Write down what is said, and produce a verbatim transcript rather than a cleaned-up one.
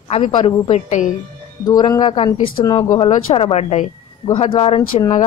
అవి పరుగు పెట్టాయి. దూరంగా కనిపిస్తున్న గుహలో చొరబడ్డాయి. గుహద్వారం చిన్నగా.